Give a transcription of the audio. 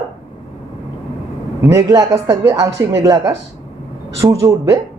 মেঘলা আকাশ থাকবে, আংশিক মেঘলা আকাশ, সূর্য উঠবে।